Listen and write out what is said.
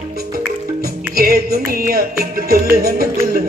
ये दुनिया एक दुल्हन दुल्हन।